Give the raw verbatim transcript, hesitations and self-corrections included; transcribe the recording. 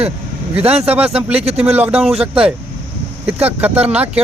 विधानसभा संपली की तुम्ही लॉकडाऊन होऊ शकताय. इतका खतरनाक खेळ.